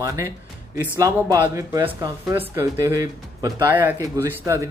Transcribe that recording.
ने इस्लामाबाद में press conference करते हुए बताया कि गुज़िश्ता दिन।